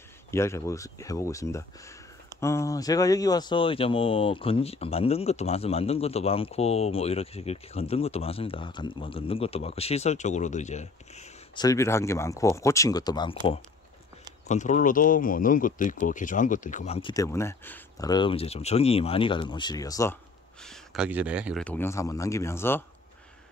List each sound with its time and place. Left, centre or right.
0.3 s speech: centre; by 11.6 s left
11.6 s speech: centre
14.5 s speech: left; by 20.2 s centre
20.6 s speech: centre
21.6 s speech: centre